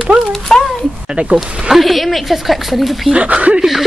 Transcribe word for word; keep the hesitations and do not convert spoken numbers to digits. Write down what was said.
Bye. Bye. Right, go. I hate to make this quick, so I need to pee it.